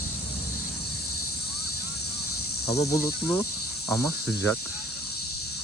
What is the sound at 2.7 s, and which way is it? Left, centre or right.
Cricket, centre.